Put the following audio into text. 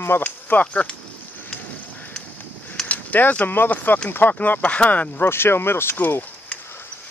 Motherfucker. There's a motherfucking parking lot behind Rochelle Middle School.